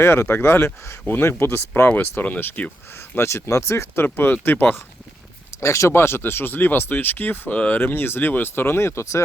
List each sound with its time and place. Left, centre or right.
0.0 s speech: left
2.2 s speech: left
3.2 s speech: left
3.9 s speech: left
5.5 s speech: left